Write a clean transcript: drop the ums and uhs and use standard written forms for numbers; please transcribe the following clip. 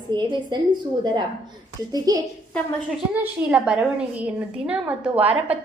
ಸೇವೆ ಸಲ್ಲಿಸುವುದರ ಜೊತೆಗೆ ತಮ್ಮ ಸೃಜನಶೀಲ ಬರವಣಿಗೆಯನ್ನು ದಿನ ಮತ್ತು.